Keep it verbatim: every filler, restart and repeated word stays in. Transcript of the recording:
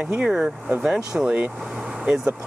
Here, eventually, is the